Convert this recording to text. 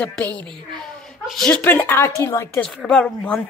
A baby. She's just been acting like this for about a month.